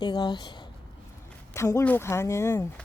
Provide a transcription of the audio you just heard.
내가 단골로 가는.